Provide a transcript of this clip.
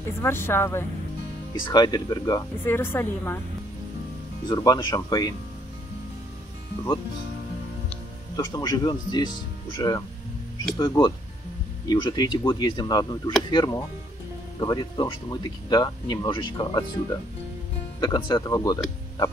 Из Варшавы. Из Хайдельберга. Из Иерусалима. Из Урбаны-Шампейн. Вот то, что мы живем здесь уже шестой год и уже третий год ездим на одну и ту же ферму, говорит о том, что мы таки, да, немножечко отсюда. До конца этого года. А